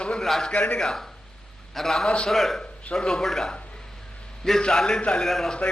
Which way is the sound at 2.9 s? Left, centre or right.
Centre.